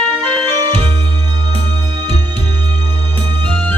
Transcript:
(no speech)